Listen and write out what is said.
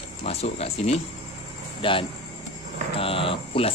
Masuk kat sini dan pulas.